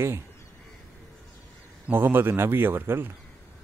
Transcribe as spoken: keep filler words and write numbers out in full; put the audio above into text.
முகமது நபி அவர்கள்.